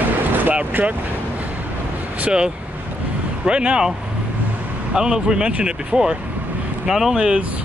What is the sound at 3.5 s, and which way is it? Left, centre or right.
Speech, centre.